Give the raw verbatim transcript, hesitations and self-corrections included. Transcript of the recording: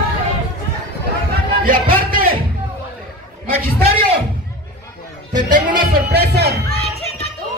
Y aparte, Magisterio, te tengo una sorpresa.